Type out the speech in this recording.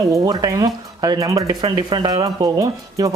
ஒவ்வொரு டைமும் அது நம்பர் டிஃப்ரெண்ட் டிஃப்ரெண்ட்டாக தான் போகும். இப்போ.